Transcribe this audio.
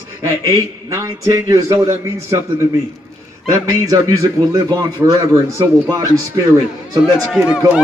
At 8, 9, 10 years old, that means something to me. That means our music will live on forever, and so will Bobby's spirit. So let's get it going.